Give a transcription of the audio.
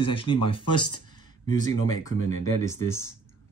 Is actually my first MusicNomad equipment, and that is this.